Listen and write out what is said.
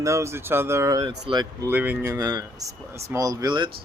Knows each other. It's like living in a small village.